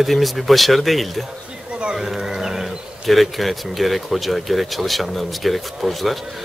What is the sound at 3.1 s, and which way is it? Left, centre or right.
Speech, centre.